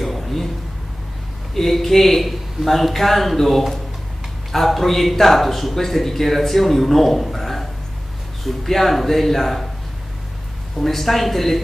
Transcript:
E che, mancando, ha proiettato su queste dichiarazioni un'ombra sul piano della onestà intellettuale.